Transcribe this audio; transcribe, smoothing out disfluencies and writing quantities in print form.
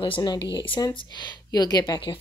$98. You'll get back your